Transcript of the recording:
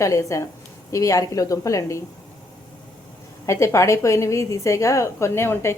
వేసాను. ఇవి అరకిలో దుంపలండి. అయితే పాడైపోయినవి తీసేగా కొన్నే ఉంటాయి.